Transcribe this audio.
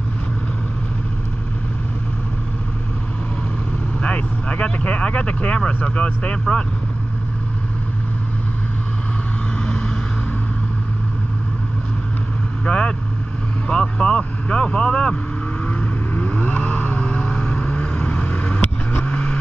Nice. I got the camera, so go stay in front. Go ahead. Follow, go, follow them.